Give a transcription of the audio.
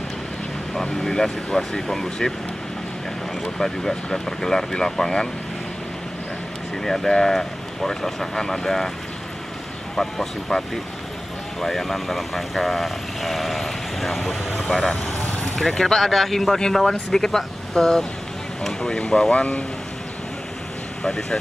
Alhamdulillah situasi kondusif, ya, anggota juga sudah tergelar di lapangan. Ya, di sini ada Polres Asahan, ada 4 pos simpati pelayanan dalam rangka menyambut Lebaran. Kira-kira Pak ada himbauan-himbauan sedikit Pak ke? Untuk himbauan tadi saya